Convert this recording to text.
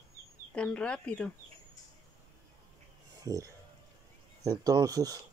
Tan rápido. Mire. Entonces.